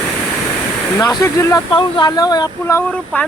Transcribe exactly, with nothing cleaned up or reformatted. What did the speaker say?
नाशिक जिल्ह्यात पाऊस आल्यावर या पुलावरून पाणी.